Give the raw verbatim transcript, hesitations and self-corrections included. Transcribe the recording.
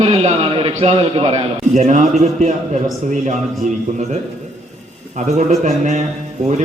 എന്നാണ് രക്ഷിതാക്കൾക്ക് പറയാനുള്ളത്. ജനാധിപത്യ വ്യവസ്ഥയിലാണ് ജീവിക്കുന്നത്. അതുകൊണ്ട് തന്നെ.